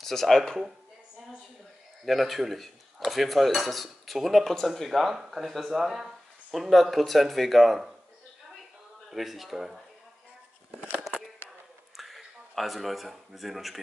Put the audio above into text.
Ist das Alpro? Ja, natürlich. Ja, natürlich. Auf jeden Fall ist das zu 100% vegan, kann ich das sagen? Ja. 100% vegan. Richtig geil. Also Leute, wir sehen uns später.